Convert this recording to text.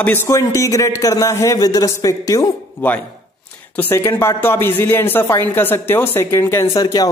अब इसको इंटीग्रेट करना है with respect to y। तो सेकेंड पार्ट तो आप easily answer find कर सकते हो। सेकेंड का आंसर क्या?